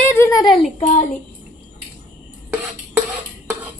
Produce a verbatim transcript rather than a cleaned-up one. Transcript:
ದಿನದಲ್ಲಿ ಖಾಲಿ.